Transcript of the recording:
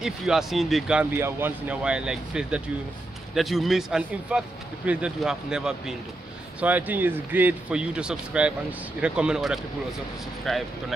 If you are seeing the Gambia once in a while, like place that you miss, and in fact the place that you have never been to. So I think it's great for you to subscribe and recommend other people also to subscribe to.